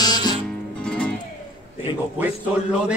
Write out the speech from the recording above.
Tengo puesto lo de